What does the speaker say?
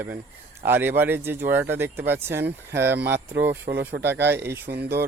আর এবারে যে জোড়াটা দেখতে পাচ্ছেন মাত্র 1600 টাকায় এই সুন্দর।